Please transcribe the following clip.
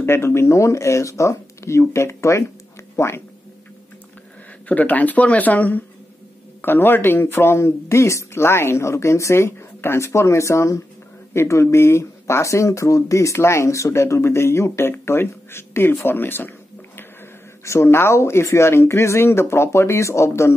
That will be known as a eutectoid point. So the transformation converting from this line, or you can say transformation, it will be passing through this line, so that will be the eutectoid steel formation. So now if you are increasing the properties of the